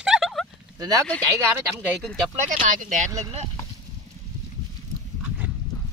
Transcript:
Thì nó cứ chạy ra nó chậm rì, cưng chụp lấy cái tay cưng đè lưng đó.